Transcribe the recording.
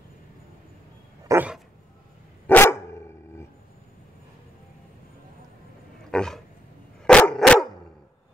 (no speech)